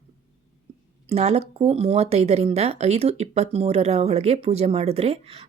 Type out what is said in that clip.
4:35ರಿಂದ 5:23ರ ಒಳಗೆ ಪೂಜೆ ಮಾಡಿದ್ರೆ.